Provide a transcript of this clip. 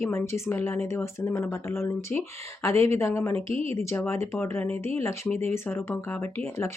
మంచి స్మెల్ అనేది వస్తుంది మన బట్టల నుంచి. అదేవిధంగా మనకి ఇది జవాది పౌడర్ అనేది లక్ష్మీదేవి స్వరూపం కాబట్టి.